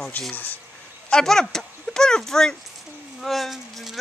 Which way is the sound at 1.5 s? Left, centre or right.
Centre.